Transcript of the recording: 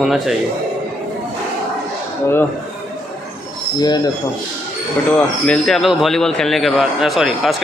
होना चाहिए। तो ये देखो फुटबॉल। मिलते हैं आप लोग वॉलीबॉल खेलने के बाद, सॉरी बास्केट।